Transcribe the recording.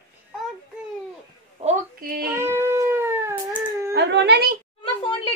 Okay, अब रोना नहीं। मम्मा फोन ले।